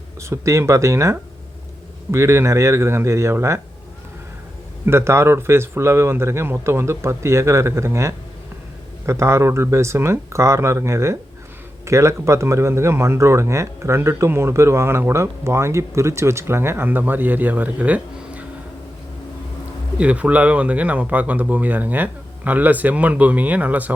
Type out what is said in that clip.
சுற்றியும் பார்த்தீங்கன்னா வீடு நிறைய இருக்குதுங்க அந்த ஏரியாவில். இந்த தார் ரோடு ஃபேஸ் ஃபுல்லாகவே வந்துருங்க. மொத்தம் வந்து 10 ஏக்கர் இருக்குதுங்க. இந்த தார் ரோடு பேஸுமே கார்னருங்க. இது கிழக்கு பார்த்த மாதிரி வந்துங்க மண் ரோடுங்க. 2 to 3 பேர் வாங்கினா கூட வாங்கி பிரித்து வச்சுக்கலாங்க. அந்த மாதிரி ஏரியாவாக இருக்குது. இது ஃபுல்லாகவே வந்துங்க நம்ம பார்க்க வந்த பூமி தானுங்க. நல்ல செம்மண் பூமிங்க. நல்லா.